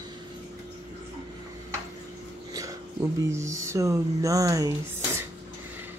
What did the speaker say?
Will be so nice.